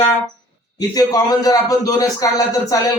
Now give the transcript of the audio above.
इथे कॉमन जर आपण दोन एक्स काढला तर चालेल.